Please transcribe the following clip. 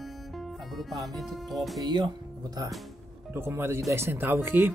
Agrupamento top aí, ó. Vou botar, tô com moeda de 10 centavos aqui.